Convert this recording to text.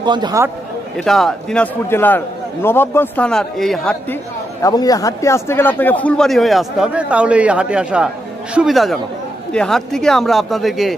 গঞ্জ হাট, এটা দিনাজপুর জেলার নবাবগঞ্জ থানার এই হাটটি, এবং এই হাটটি আসতে গেলে আপনাকে ফুলবাড়ি হয়ে আসতে হবে, তাহলে এই হাটে আসা সুবিধাজনক। এই হাট থেকে আমরা আপনাদেরকে